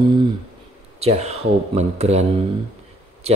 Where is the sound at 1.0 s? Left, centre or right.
Right.